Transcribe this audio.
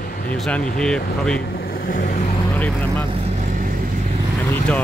And he was only here probably not even a month, and he died.